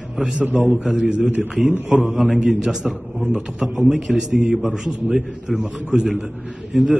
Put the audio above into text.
Профессорды алу қазіргі кезде өте қиын. Қорғағаннан кейін жастар орнында тоқтап қалмай, келесі деңгейге бару үшін сондай төлемақы көзделді. Енді.